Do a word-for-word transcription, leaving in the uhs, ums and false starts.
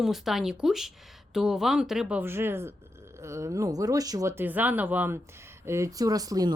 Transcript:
Стані кущ, то вам треба вже, ну, вирощувати заново цю рослину.